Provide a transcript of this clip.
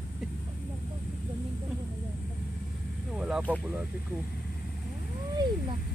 Ala, bakit ganyan ka wala pa? Wala pa bulate ko. Ay, laki.